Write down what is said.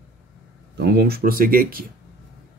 Então vamos prosseguir aqui.